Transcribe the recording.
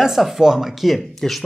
Essa forma aqui, questões.